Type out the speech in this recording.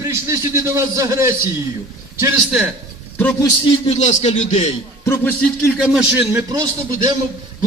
Прийшли сюди до вас з агресією. Через те пропустіть, будь ласка, людей, пропустіть кілька машин. Ми просто будемо.